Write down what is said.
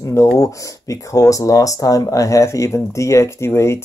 No, because last time I have even deactivated.